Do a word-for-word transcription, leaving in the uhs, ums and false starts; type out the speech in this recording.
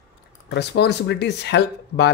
Responsibilities help balance.